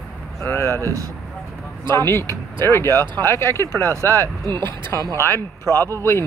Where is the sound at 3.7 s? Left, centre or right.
Right.